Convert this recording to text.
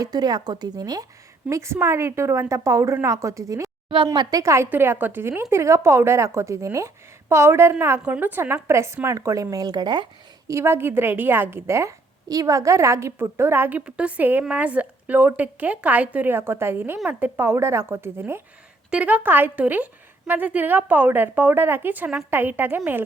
ತುರಿ ಹಾಕೋತಿದ್ದೀನಿ. ಮಿಕ್ಸ್ ಮಾಡಿಟ್ಟಿರುವಂಥ ಪೌಡ್ರನ್ನ ಹಾಕೋತಿದ್ದೀನಿ. ಇವಾಗ ಮತ್ತೆ ಕಾಯಿ ತುರಿ ಹಾಕೋತಿದ್ದೀನಿ, ತಿರ್ಗಾ ಪೌಡರ್ ಹಾಕೋತಿದ್ದೀನಿ. ಪೌಡರ್ನ ಹಾಕ್ಕೊಂಡು ಚೆನ್ನಾಗಿ ಪ್ರೆಸ್ ಮಾಡ್ಕೊಳ್ಳಿ ಮೇಲ್ಗಡೆ. ಇವಾಗ ಇದು ರೆಡಿ ಆಗಿದೆ. ಇವಾಗ ರಾಗಿ ಪುಟ್ಟು ಸೇಮ್ ಆ್ಯಸ್ ಲೋಟಕ್ಕೆ ಕಾಯಿ ತುರಿ ಹಾಕೋತಾ ಇದ್ದೀನಿ, ಮತ್ತು ಪೌಡರ್ ಹಾಕೋತಿದ್ದೀನಿ. ತಿರ್ಗಾ ಕಾಯಿ ತುರಿ ಮತ್ತು ತಿರ್ಗಾ ಪೌಡರ್ ಹಾಕಿ ಚೆನ್ನಾಗಿ ಟೈಟಾಗಿ ಮೇಲ್ಗಡೆ.